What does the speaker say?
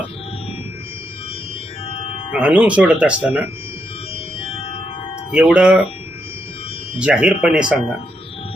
आणून सोडत असताना एवढं जाहीरपणे सांगा.